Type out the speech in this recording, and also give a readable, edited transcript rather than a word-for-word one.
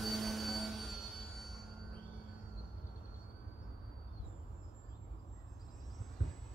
(no speech)